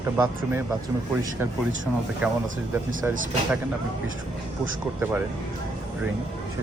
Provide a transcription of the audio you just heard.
একটা বাথরুমে পরিষ্কার পরিচ্ছন্নতা কেমন আছে, যদি আপনি স্যাটিসফাই থাকেন আপনি পুশ করতে পারেন রিং।